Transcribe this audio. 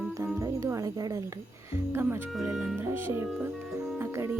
ಅಂತಂದ್ರೆ ಇದು ಅಳಗ್ಯಾಡಲ್ರಿ. ಗಮ್ ಹಚ್ಕೊಳ್ಳಿಲ್ಲ ಅಂದ್ರೆ ಶೇಪ್ ಆ ಕಡೆ.